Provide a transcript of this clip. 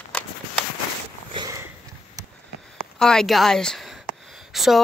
Alright guys, so